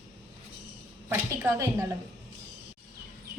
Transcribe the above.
பட்டிக்காக இந்த அளவு.